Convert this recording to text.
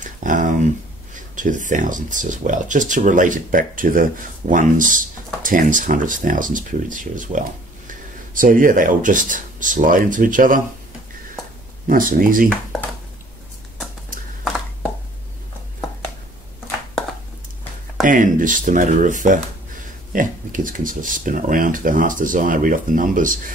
To the thousandths as well, just to relate it back to the ones, tens, hundreds, thousands periods here as well. So yeah, they all just slide into each other, nice and easy. And it's just a matter of, yeah, the kids can sort of spin it around to their heart's desire, read off the numbers.